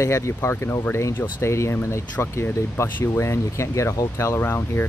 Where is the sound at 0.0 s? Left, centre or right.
Left.